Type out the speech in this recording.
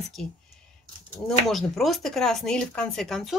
Ну, можно просто красный или в конце концов.